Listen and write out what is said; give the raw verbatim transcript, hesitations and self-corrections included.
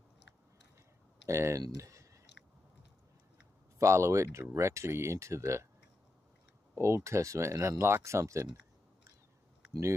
and follow it directly into the Old Testament and unlock something new.